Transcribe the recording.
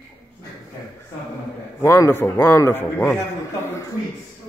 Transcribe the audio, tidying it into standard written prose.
Okay, something like that. Wonderful, wonderful, wonderful. We may have a couple of tweaks.